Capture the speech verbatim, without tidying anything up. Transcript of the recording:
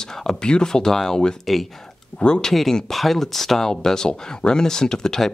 A beautiful dial with a rotating pilot-style bezel, reminiscent of the type